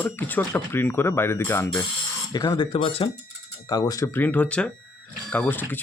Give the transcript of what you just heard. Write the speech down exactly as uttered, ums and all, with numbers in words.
কিছু একটা প্রিন্ট করে বাইরের দিকে আনবে। এখানে দেখতে পাচ্ছেন কাগজটি প্রিন্ট হচ্ছে, কাগজটি কিছু।